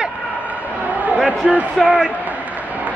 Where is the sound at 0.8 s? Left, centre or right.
Right.